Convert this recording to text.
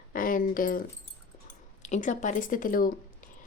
And ఇంట్లో పరిస్థితులు.